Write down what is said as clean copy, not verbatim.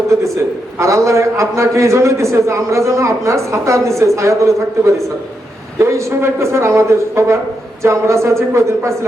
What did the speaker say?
মধ্যে দিছে, আর আল্লাহ আপনাকে এই জন্যই দিছে যে আমরা যেন আপনার ছাতার নিচে ছায়া তলে থাকতে পারি স্যার। এই সৌভাগ্য স্যার আমাদের সবার, যে আমরা স্যার যে কয়দিন পাইছিলাম।